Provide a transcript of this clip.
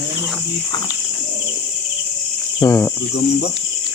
Ano dito? Gagamba.